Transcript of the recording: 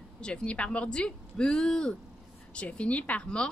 Je finis par mordu. Bouh! Je finis par mordre.